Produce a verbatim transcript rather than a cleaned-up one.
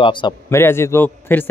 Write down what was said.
आप सब। मेरे अजीज़ों, फिर से।